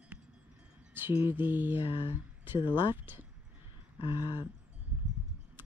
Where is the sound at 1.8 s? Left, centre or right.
Left.